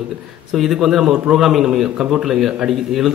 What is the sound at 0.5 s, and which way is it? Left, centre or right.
A man's voice, centre.